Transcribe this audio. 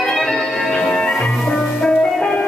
(no speech)